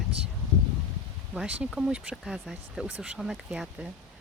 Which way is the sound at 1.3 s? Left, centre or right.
Centre.